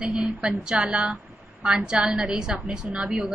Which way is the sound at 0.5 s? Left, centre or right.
Centre.